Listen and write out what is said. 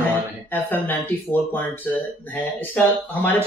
FM 94 point है। इसका हमारे।